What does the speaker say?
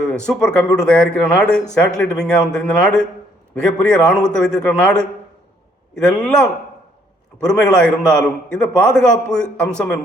Super computer தயாரிக்கிற நாடு, satellite விஞ்ஞானம் தெரிந்த நாடு, மிகப்பெரிய இராணுவத்தை வைத்திருக்கிற நாடு, இதெல்லாம் பெருமைகளாக இருந்தாலும் இந்த பாதுகாப்பு அம்சம்.